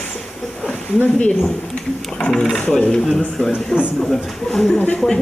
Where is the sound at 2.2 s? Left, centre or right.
Centre.